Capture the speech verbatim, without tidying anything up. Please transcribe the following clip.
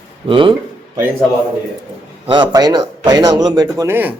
ఉం? పైన సమానం చేయాలి. ఆ, పైన పైన అంగుళం పెట్టుకొని.